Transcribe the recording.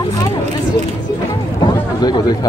我在看。